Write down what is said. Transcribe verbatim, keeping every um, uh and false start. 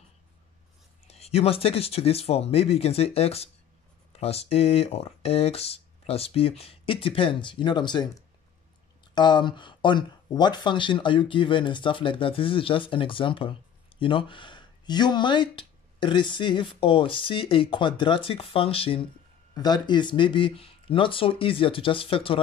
You must take it to this form. Maybe you can say x plus a or x plus b. It depends, you know what I'm saying? Um, on what function are you given and stuff like that. This is just an example, you know. You might receive or see a quadratic function that is maybe not so easier to just factorize.